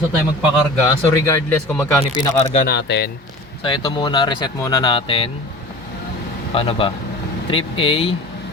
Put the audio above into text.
So tayo magpakarga. So regardless kung magkano yung pinakarga natin. So ito muna, reset muna natin. Paano ba? Trip A.